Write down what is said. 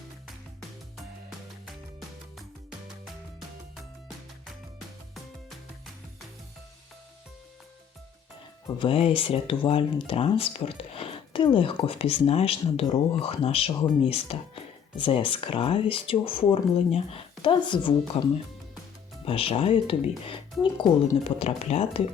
Весь рятувальний транспорт ти легко впізнаєш на дорогах нашого міста за яскравістю оформлення та звуками. Бажаю тобі ніколи не потрапляти.